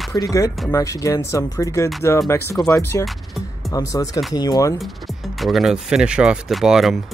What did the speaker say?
Pretty good. I'm actually getting some pretty good Mexico vibes here. So let's continue on. We're gonna finish off the bottom.